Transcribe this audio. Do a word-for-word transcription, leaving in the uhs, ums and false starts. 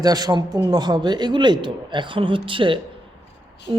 সম্পূর্ণ হবে, এগুলোই তো। এখন হচ্ছে।